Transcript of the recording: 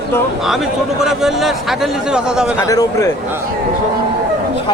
আমি ছোট করে ফেললে 60-এর নিচে বেচা যাবে না। 60-এর উপরে।